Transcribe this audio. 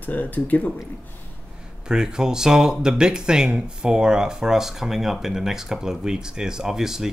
to give away. Pretty cool. So the big thing for us coming up in the next couple of weeks is obviously